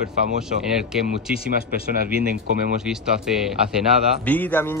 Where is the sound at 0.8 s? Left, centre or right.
Centre.